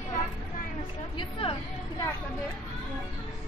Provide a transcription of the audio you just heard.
Yusuf, bir dakika dur.